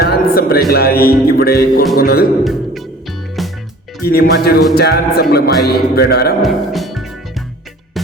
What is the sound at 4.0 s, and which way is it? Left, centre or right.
Speech, left.